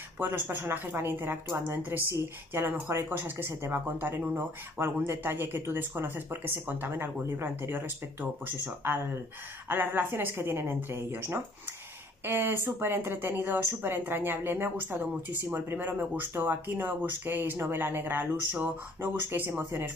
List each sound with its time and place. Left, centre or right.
0.2 s speech: right